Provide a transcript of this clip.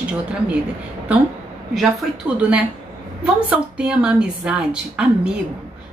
De outra amiga. Então, já foi tudo, né? Vamos ao tema amizade, amigo.